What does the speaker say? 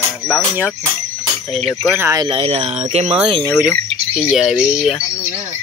Báo nhớt thì được có thay lại là cái mới rồi nha cô chú. Khi về bị.